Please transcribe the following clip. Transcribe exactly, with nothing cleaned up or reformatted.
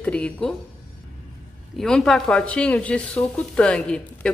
Trigo e um pacotinho de suco Tang. Eu